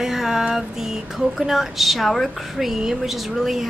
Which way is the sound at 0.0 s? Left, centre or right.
Centre.